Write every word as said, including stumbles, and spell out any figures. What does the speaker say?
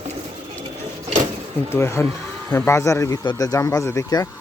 কিন্তু এখন বাজারের ভিতর দিয়ে জাম বাজে দেখিয়া।